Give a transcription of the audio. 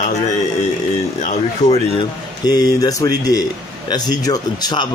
I was recording him. That's what he did. He dropped the chop.